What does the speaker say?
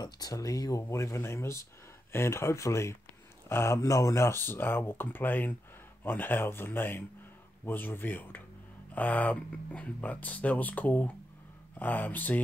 Talee or whatever her name is, and hopefully no one else will complain on how the name was revealed. But that was cool.